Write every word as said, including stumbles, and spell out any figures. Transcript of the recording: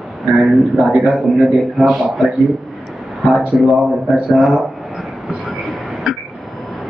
And Radhika, तुमने देखा पापा जी हाथ छुड़वाओ हल्का सा।